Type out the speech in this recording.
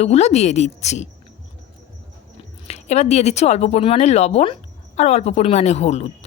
আলুগুলো দিয়ে দিচ্ছি। এবার দিয়ে দিচ্ছি অল্প পরিমাণে লবণ আর অল্প পরিমাণে হলুদ।